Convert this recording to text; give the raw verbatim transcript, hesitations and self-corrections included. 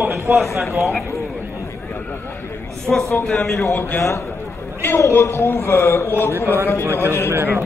De trois à cinq ans, soixante et un mille euros de gain. Et on retrouve, euh, on retrouve la famille de René.